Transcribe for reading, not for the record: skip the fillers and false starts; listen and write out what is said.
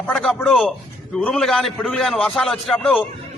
ఎప్పటికప్పుడు ఉరుములు కానీ పిడుగులు కానీ వర్షాలు వచ్చినప్పుడు.